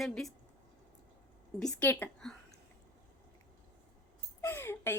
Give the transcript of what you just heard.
Biscuit.